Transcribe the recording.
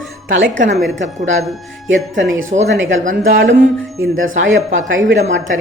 தலைக்கணம் இருக்கக்கூடாது. எத்தனை சோதனைகள் வந்தாலும் இந்த சாயப்பா கைவிட மாட்டார்.